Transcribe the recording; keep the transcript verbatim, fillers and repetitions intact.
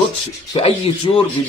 في اي طيور.